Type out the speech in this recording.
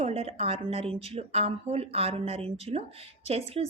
Shoulder 6.5 ఇంచులు, arm whole 6.5 ఇంచులు, chest.